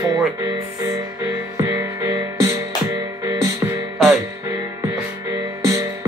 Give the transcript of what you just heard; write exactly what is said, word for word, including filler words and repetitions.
For it. Hey.